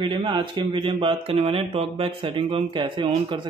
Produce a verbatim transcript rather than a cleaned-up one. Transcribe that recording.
Video में आज के वीडियो में बात करने वाले हैं talk back setting को हम कैसे ऑन कर सकते।